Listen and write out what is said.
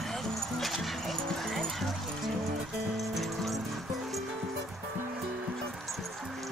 Hi, Bud. How are you doing?